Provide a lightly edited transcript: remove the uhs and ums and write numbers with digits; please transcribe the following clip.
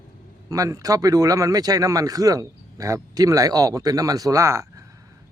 มันเข้าไปดูแล้วมันไม่ใช่น้ำมันเครื่องนะครับ ที่มันไหลออกมันเป็นน้ำมันโซล่า